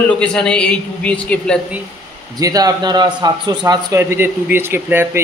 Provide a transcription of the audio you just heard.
লোকেশানে এই 2 BHK ফ্ল্যাটটি, যেটা আপনারা 707 স্কোয়ার ফিটের 2 BHK flat পেয়ে।